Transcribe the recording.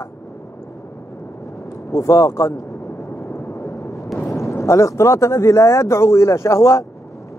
وفاقا. الاختلاط الذي لا يدعو إلى شهوة.